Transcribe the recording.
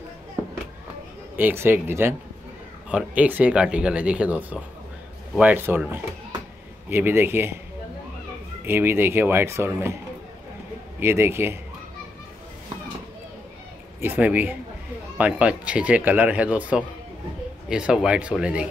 एक से एक डिज़ाइन और एक से एक आर्टिकल है। देखिए दोस्तों वाइट सोल में, ये भी देखिए, ये भी देखिए वाइट सोल में, ये देखिए इसमें भी 5-5 6-6 कलर है दोस्तों। ये सब वाइट सोल है। देखिए।